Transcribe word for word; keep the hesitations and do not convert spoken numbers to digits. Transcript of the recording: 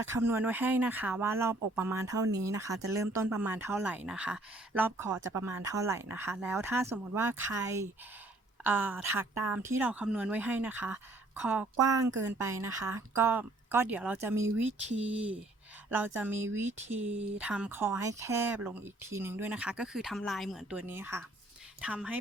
คำนวณไว้ให้นะคะว่ารอบอกประมาณเท่านี้นะคะ จะเริ่มต้นประมาณเท่าไหร่นะคะ รอบคอจะประมาณเท่าไหร่นะคะ แล้วถ้าสมมติว่าใคร ถักตามที่เราคำนวณไว้ให้นะคะ คอกว้างเกินไปนะคะ ก็ก็เดี๋ยวเราจะมีวิธี เราจะมีวิธีทำคอให้แคบลงอีกทีหนึ่งด้วยนะคะ ก็คือทำลายเหมือนตัวนี้ค่ะ ทำให้